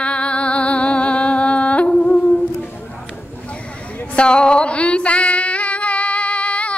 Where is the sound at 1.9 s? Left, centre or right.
Left.